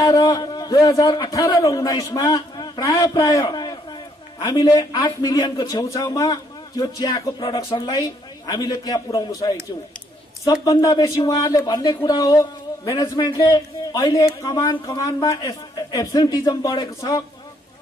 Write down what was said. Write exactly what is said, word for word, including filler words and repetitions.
र दुई हजार अठार र उन्नाइसमा प्राय प्राय हामीले आठ मिलियनको छेउछाउमा त्यो चियाको प्रडक्सनलाई हामीले त्यहाँ पुर्याउन सकेका छौँ। सबभन्दा बेसी उहाँहरूले भन्ने कुरा हो, म्यानेजमेन्टले अहिले कमान कमानमा एब्सेन्टिजम बढेको छ।